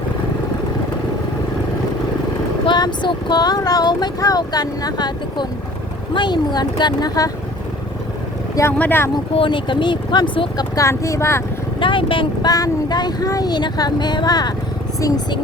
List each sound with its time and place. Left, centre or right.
2.6 s speech: left
8.8 s speech: left
9.4 s speech: left
10.8 s speech: left
11.8 s speech: left
12.5 s speech: left
13.5 s speech: left